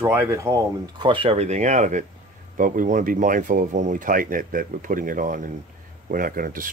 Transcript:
Drive it home and crush everything out of it, but we want to be mindful of when we tighten it that we're putting it on and we're not going to destroy.